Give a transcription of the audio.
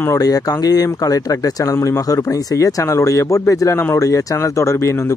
நம்மளுடைய காங்கேயம் காலை tractor channel மூலியமாக விற்பனை செய்ய சேனலுடைய போட் பேஜில் நம்மளுடைய சேனல் தொடர்பு எண் வந்து